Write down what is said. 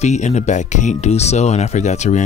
Feet in the back can't do so, and I forgot to